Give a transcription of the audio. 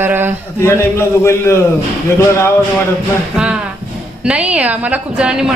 तर आता या टाइमला दोघं वेगळं राहावं वाटत ना. हा, नाही, मला खूप जणांनी.